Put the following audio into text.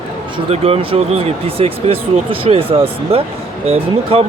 Şurada görmüş olduğunuz gibi PCI Express slotu şu esasında. Bunun kablo